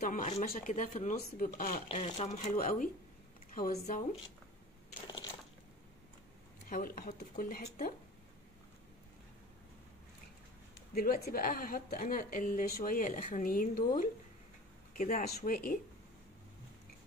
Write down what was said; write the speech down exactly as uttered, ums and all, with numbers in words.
طعم قرمشه كده في النص، بيبقى طعمه حلو قوي. هوزعه، هحاول أحط في كل حتة. دلوقتي بقى هحط أنا الشويه الاخرانيين دول كده عشوائي.